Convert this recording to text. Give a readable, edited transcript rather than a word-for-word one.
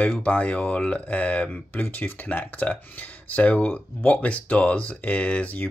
Mobile Bluetooth connector. So what this does is you